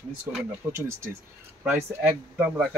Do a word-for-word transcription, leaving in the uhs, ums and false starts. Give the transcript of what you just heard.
Miss করবেন না, প্রচুর স্টিচ। প্রাইস একদম রাখা।